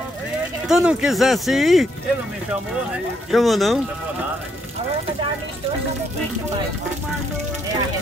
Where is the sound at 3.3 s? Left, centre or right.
Centre.